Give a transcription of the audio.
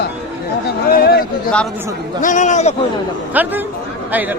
আরো 200 দিন। না, না, না, ওটা কই না, ওটা কই না। ছাড় দে। এই।